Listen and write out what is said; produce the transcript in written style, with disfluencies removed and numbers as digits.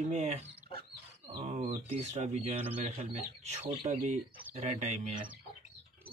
में है और तीसरा भी जो है ना मेरे ख्याल में छोटा भी रेड आई में है।